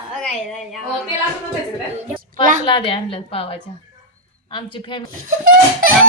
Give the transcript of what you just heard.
हो, तेल अजून ओतायचं का? 5 लाद्या आणल्या पावाच्या. आमची फॅमिली.